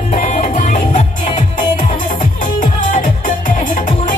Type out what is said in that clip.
गाड़ी पक्के मेरा सिंगार तने।